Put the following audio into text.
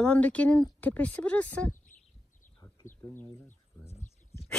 Palandöken'in tepesi burası. Hakikaten yaylaymış buraya.